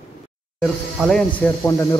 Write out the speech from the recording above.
Alliance ஏர் போன்ற.